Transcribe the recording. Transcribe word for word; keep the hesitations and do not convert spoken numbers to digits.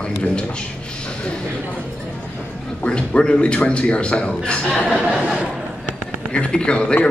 Vintage. We're, we're nearly twenty ourselves. Here we go. They are.